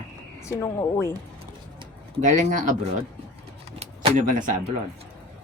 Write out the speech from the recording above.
Sinong uuwi? Galing nga abroad? Sino ba nasa abroad?